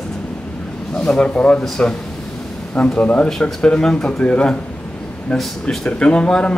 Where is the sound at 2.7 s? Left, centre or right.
Left.